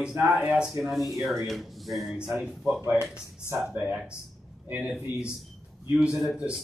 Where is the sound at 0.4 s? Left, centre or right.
Centre.